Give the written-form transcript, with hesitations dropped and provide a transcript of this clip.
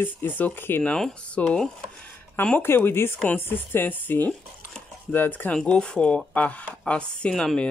This is okay now. So I'm okay with this consistency that can go for a Sinamay.